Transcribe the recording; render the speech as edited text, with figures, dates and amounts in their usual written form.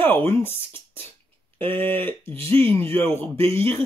Amerikanskt ginger beer.